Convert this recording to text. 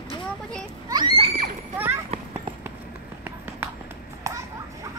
Bunga aku, Ci.